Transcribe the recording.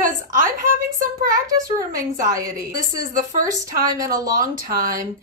Because I'm having some practice room anxiety. This is the first time in a long time